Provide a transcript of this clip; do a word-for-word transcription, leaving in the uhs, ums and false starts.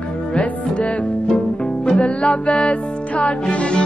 Caress death with a lover's touch.